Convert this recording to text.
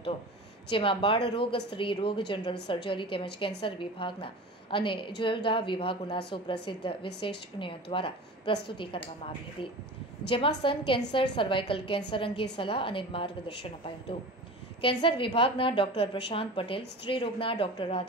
હતો, જેમાં બાળરોગ, સ્ત્રી રોગ, જનરલ સર્જરી તેમજ કેન્સર વિભાગના અને જુદા જુદા વિભાગોના સુપ્રસિદ્ધ વિશેષજ્ઞ દ્વારા પ્રસ્તુતિ કરવામાં આવી હતી, જેમાં સ્તન cancer, cervical cancer અંગે સલાહ અને માર્ગદર્શન અપાયું હતું. કેન્સર વિભાગના ડોક્ટર પ્રશાંત પટેલ, સ્ત્રી રોગના ડોક્ટર.